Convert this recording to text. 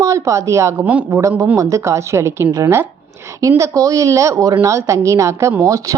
பாதியாகவும் உடம்பும் வந்து காட்சி அளிக்கின்றனர். இந்த கோயிலில் ஒரு நாள் தங்கினாக்க மோட்சம்.